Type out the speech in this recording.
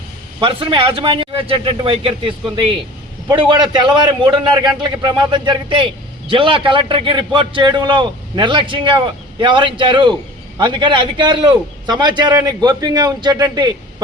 పరిశ్రమ యాజమాన్యం వచ్చేటువంటి వైఖరి తీసుకుంది. ఇప్పుడు కూడా తెల్లవారి 3:30 గంటలకి ప్రమాదం జరిగితే జిల్లా కలెక్టర్కి రిపోర్ట్ చేయడంలో నిర్లక్ష్యంగా వ్యవహరించారు. అందుకని అధికారులు సమాచారాన్ని గోప్యంగా ఉంచేటువంటి.